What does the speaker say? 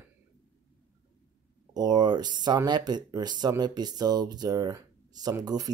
Or some episodes or some goofy.